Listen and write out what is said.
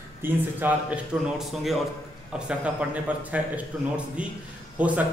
3 से 4 एस्ट्रोनॉट्स होंगे और आवश्यकता पड़ने पर 6 एस्ट्रोनॉट्स भी हो सकते।